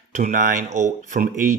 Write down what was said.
to 9, or from 8